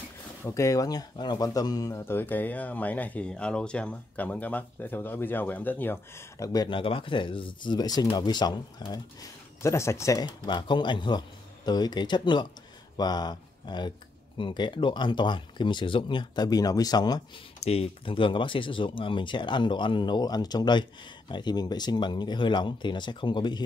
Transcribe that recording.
Ok các bác nhé, bác nào quan tâm tới cái máy này thì alo cho em. Cảm ơn các bác đã theo dõi video của em rất nhiều. Đặc biệt là các bác có thể vệ sinh lò vi sóng. Đấy, rất là sạch sẽ và không ảnh hưởng tới cái chất lượng và cái độ an toàn khi mình sử dụng nhé. Tại vì lò vi sóng á, thì thường thường các bác sẽ sử dụng, mình sẽ ăn đồ ăn, nấu đồ ăn trong đây. Đấy, thì mình vệ sinh bằng những cái hơi nóng thì nó sẽ không có bị.